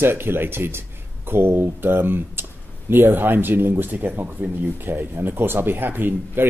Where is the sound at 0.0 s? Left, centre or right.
Right.